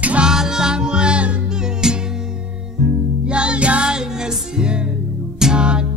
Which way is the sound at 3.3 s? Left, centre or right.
Right.